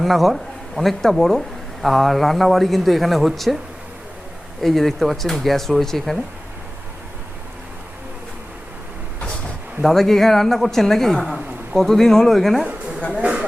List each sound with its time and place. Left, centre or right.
0.0 s speech: centre
4.6 s speech: centre
9.8 s speech: centre
13.0 s speech: centre